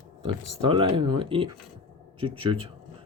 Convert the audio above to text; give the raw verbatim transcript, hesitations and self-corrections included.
Так, вставляємо його і чуть-чуть.